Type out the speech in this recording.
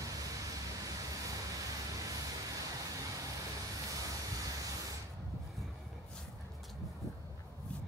(no speech)